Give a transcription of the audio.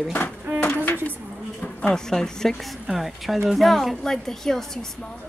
Those are too small. Oh, size 6. All right, try those on again. No, the heel's too small.